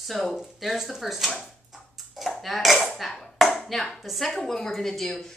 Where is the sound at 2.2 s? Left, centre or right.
Centre.